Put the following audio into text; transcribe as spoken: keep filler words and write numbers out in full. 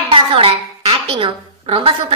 தாஸோட ஆக்டிங்கும் ரொம்ப சூப்பரா.